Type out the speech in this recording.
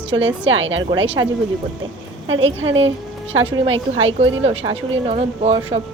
চলে এসছে আয়নার গোড়ায় সাজুগুজু করতে। আর এখানে শাশুড়ি মা একটু হাই করে দিল, শাশুড়ি ননদ বর সব।